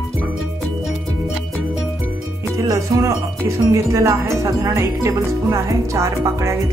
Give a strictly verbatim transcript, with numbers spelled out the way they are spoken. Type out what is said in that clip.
इथे लसूण किसून घेतलेला आहे, साधारण एक टेबलस्पून आहे, चार पाकळ्या घेतल्या.